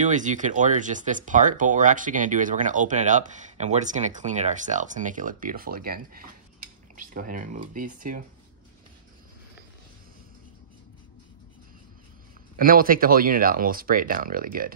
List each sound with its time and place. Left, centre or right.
0.0 s speech: right
12.5 s speech: right